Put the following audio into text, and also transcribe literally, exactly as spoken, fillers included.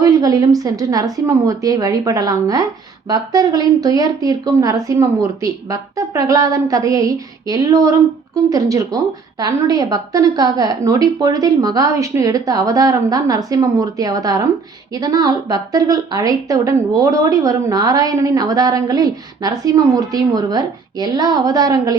கோவில்களிலும் சென்று நரசிம்மமூர்த்தியை வழிபடலாங்க. பக்தர்களின் துயர் தீர்க்கும் நரசிம்மமூர்த்தி. பக்த பிரகலாதன் கதையை எல்லோருக்கும் தெரிஞ்சிருக்கும். தன்னுடைய பக்தனுக்காக நொடி பொழுதில் மகாவிஷ்ணு எடுத்த அவதாரம் தான் நரசிம்மமூர்த்தி அவதாரம். இதனால் பக்தர்கள் அழைத்தவுடன் ஓடோடி வரும் நாராயணனின் அவதாரங்களில் நரசிம்மமூர்த்தியும் ஒருவர். எல்லா அவதாரங்களையும்.